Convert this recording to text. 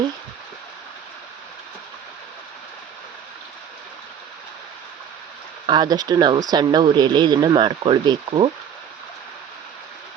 ಆದಷ್ಟು ನಾವು ಸಣ್ಣ ಉರಿಯಲ್ಲಿ ಇದನ್ನು ಮಾಡ್ಕೊಳ್ಬೇಕು.